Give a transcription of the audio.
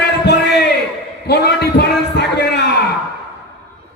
পরে কোনো ডিফারেন্স থাকবে না।